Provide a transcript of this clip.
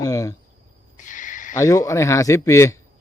อายุอันนี้ 50 ปี